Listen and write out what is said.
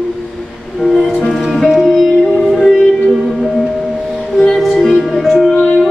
Let me be your freedom. Let me dry.